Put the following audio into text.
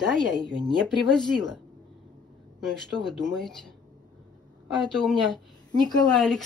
Я ее не привозила. Ну и что вы думаете? А это у меня Николай.